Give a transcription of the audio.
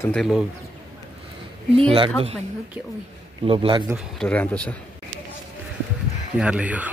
अत्यन्तै लोभ लाग्दो र राम्रो छ। यहाँहरूले यो।